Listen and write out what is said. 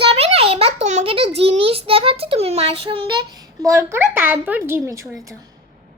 যাবে না। এবার তোমাকে একটা জিনিস দেখাচ্ছি, তুমি মার সঙ্গে বল করে তারপর জিমে চলে যাও।